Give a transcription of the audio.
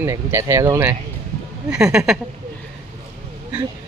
Này cũng chạy theo luôn nè.